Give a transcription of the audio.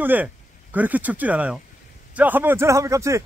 네, 그렇게 춥진 않아요. 자, 한번 저랑 한번 같이.